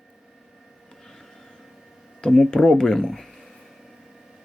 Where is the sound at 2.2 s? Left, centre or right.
Centre.